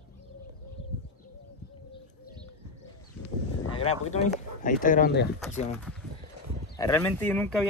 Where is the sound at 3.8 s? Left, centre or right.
Centre.